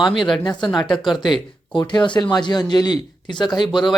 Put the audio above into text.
मामी रडण्याचं नाटक करते. कोठे असेल माझी अंजली? तिचं काही बरं.